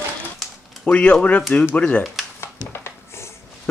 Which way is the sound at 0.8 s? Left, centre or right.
Centre.